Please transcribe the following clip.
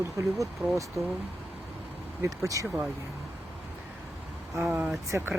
Голлівуд просто відпочиває. А ця